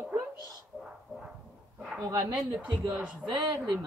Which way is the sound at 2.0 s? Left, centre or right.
Right.